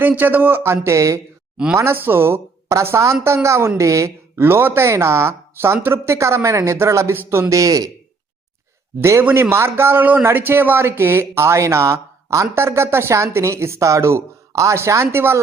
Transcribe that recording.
నిద్రించెదవు అంటే మనస్సు ప్రశాంతంగా ఉండి లోతైన సంతృప్తికరమైన నిద్ర లభిస్తుంది. దేవుని మార్గాలలో నడిచే వారికి ఆయన అంతర్గత శాంతిని ఇస్తాడు. ఆ శాంతి వల్ల.